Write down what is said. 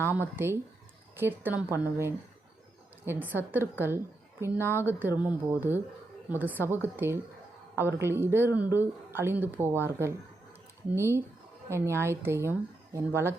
நாமத்தை கீர்த்தனம் பண்ணுவேன். என் சத்துருக்கள் பின்னாக திரும்பும்போது உமது சமுகத்தில் அவர்கள் இடறுண்டு அழிந்து போவார்கள். நீர் என் நியாயத்தையும் என் வழக்கையும்.